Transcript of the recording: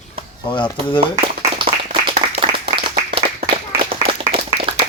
সবাই হাত তুলে দেবে।